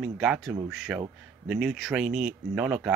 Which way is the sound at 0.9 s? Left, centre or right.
Right.